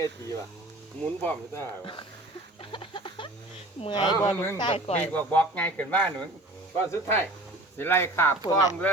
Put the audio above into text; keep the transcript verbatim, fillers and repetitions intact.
จีว่ะหมุนพร้อมจะได้ว่ะ เมื่อยบ่ลูกชายก่อย มีบอกบอกไงขึ้นมาหนุน ก้อนสุดท้าย สิไล่ขาบพร้อมเลย